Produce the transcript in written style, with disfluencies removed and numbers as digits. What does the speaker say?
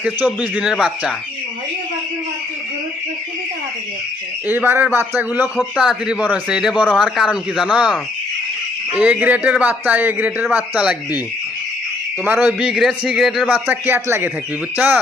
24 দিনের বাচ্চা। এইবারের বাচ্চাগুলো খুব তাড়াতাড়ি বড় হয়েছে। এটা বড় হওয়ার কারণ কি জানো? এ গ্রেটের বাচ্চা, এ গ্রেটের বাচ্চা লাগবি। তোমার ওই B grade C গ্রেটের বাচ্চা ক্যাট লাগে থাকবি, বুঝছো?